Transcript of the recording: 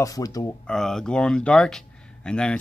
With the glow in the dark, and then